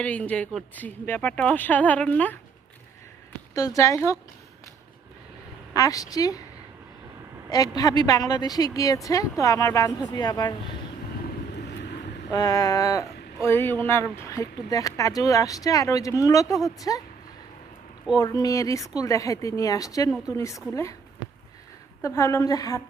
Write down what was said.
Enjoy করছি, ব্যাপারটা অসাধারণ না? তো যাই হোক, আসছি। এক ভাবি বাংলাদেশে গিয়েছে, তো আমার বান্ধবী আবার ওই ওনার একটু কাজেও আসছে। আর ওই যে মূলত হচ্ছে ওর মেয়ের স্কুল দেখাইতে নিয়ে আসছে, নতুন স্কুলে। তো ভাবলাম যে হাট।